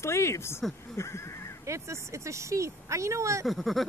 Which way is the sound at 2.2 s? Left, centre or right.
Right.